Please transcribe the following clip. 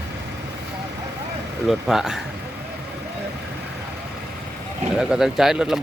รถพระ แล้วก็ต้องใช้รถลำ